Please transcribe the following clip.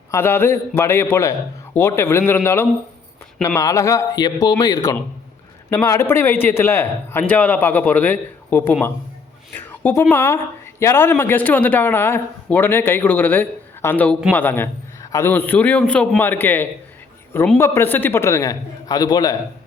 அதாவது வடையை போல் ஓட்டை விழுந்திருந்தாலும் நம்ம அழகாக எப்போவுமே இருக்கணும். நம்ம அடுப்படி வைத்தியத்தில் அஞ்சாவதாக பார்க்க போகிறது உப்புமா. உப்புமா யாராவது நம்ம கெஸ்ட்டு வந்துட்டாங்கன்னா உடனே கை கொடுக்குறது அந்த உப்புமா தாங்க. அதுவும் சூரியவம்ச உப்புமா இருக்கே, ரொம்ப பிரசித்தி பெற்றதுங்க. அதுபோல்.